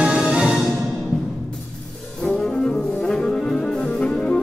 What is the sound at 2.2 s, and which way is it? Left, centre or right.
Brass instrument, centre.